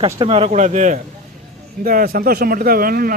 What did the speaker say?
கஷ்டமே வரக்கூடாது, இந்த சந்தோஷம் மட்டும் தான் வேணும்னு.